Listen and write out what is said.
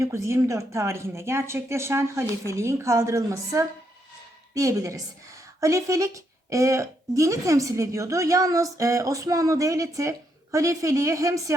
1924 tarihinde gerçekleşen halifeliğin kaldırılması diyebiliriz. Halifelik dini temsil ediyordu. Yalnız Osmanlı Devleti halifeliği hem